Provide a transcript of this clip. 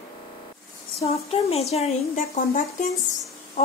So after measuring the conductance